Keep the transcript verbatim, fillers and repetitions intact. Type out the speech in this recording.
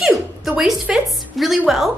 Cute. The waist fits really well.